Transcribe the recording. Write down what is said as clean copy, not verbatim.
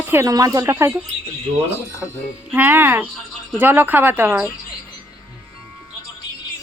খেয়ে নাও মা, জলটা খাই তো। জল আবার খাতে হবে। হ্যাঁ, জলও খাওয়াতে হয়।